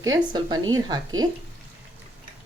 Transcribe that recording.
ಸ್ವಲ್ಪ ನೀರು ಹಾಕಿ.